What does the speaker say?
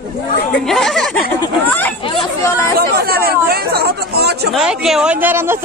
Somos la vergüenza, nosotros 8. No es que hoy no era nuestro.